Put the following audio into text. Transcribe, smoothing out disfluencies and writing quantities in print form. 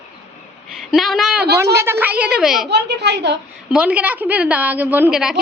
না না, বোনকে তো খাইয়ে দেবে। বোনকে খাইয়ে দাও। বোনকে রাখি বেঁধে দাও আগে, বোনকে রাখি।